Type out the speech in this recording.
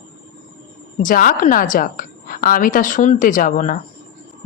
যাক না যাক, আমি তা শুনতে যাব না।